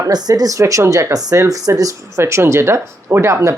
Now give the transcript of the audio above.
আপনার স্যাটিসফ্যাকশন যে একটা সেলফ স্যাটিসফ্যাকশন যেটা, ওইটা আপনার।